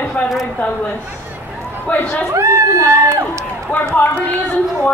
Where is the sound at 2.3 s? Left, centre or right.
Right.